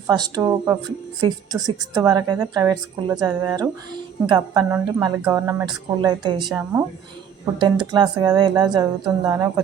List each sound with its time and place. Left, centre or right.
0.1 s speech: centre
7.6 s speech: centre